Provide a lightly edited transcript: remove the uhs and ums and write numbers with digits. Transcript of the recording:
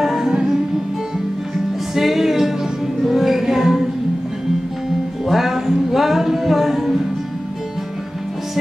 I see you again. When.